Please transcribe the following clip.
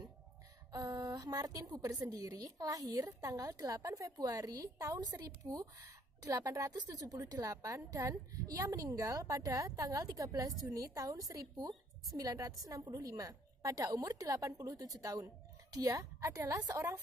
Martin Buber sendiri lahir tanggal 8 Februari tahun 1878 dan ia meninggal pada tanggal 13 Juni tahun 1965 pada umur 87 tahun. Dia adalah seorang